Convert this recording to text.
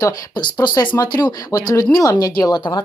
Просто я смотрю, вот Людмила мне делала, там, вона.